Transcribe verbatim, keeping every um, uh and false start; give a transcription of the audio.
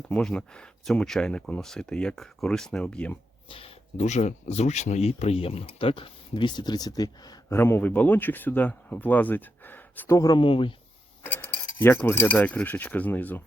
Можна в цьому чайнику носити як корисний об'єм. Дуже зручно і приємно. Так? двісті тридцять грамовий балончик сюди влазить, сто грамовий. Як виглядає кришечка знизу?